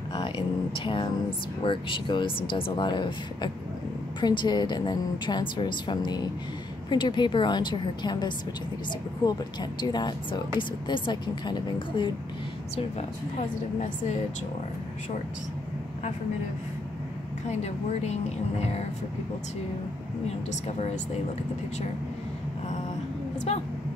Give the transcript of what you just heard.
In Tam's work, she goes and does a lot of printed and then transfers from the printer paper onto her canvas, which I think is super cool, but can't do that. So at least with this, I can kind of include sort of a positive message or short affirmative kind of wording in there for people to, you know, discover as they look at the picture as well.